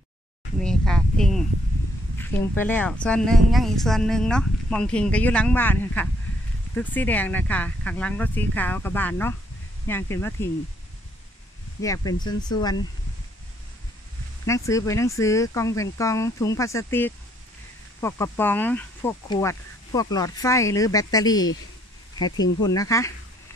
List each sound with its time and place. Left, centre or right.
0.6 s speech: centre
11.8 s speech: centre
14.4 s speech: centre
22.7 s speech: centre